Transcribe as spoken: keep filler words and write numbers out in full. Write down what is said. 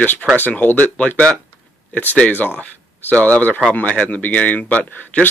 Just press and hold it like that, it stays off. So that was a problem I had in the beginning, but just